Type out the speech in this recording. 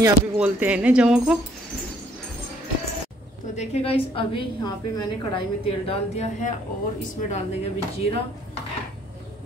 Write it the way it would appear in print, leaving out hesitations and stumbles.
भी बोलते हैं ना जवों को। तो देखिएगा इस अभी यहाँ पे मैंने कढ़ाई में तेल डाल दिया है और इसमें डाल देंगे अभी जीरा।